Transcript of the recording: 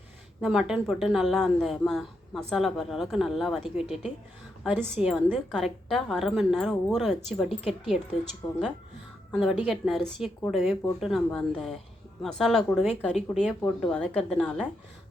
இந்த மட்டன் போட்டு நல்லா அந்த மசாலா படுற அளவுக்கு நல்லா வதக்கி விட்டுட்டு அரிசியை வந்து கரெக்டாக அரை மணி நேரம் ஊற வச்சு வடிகட்டி எடுத்து வச்சுக்கோங்க. அந்த வடிகட்டின அரிசியை கூடவே போட்டு நம்ம அந்த மசாலா கூடவே கறி கூடயே போட்டு வதக்கிறதுனால.